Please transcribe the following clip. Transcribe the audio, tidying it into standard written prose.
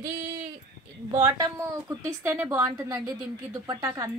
ఇది బాటమ్ కుట్టిస్తేనే బాగుంటుందండి. దీనికి దుపట్టాకి.